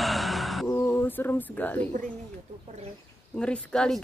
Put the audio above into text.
Serem sekali. Ngeri sekali.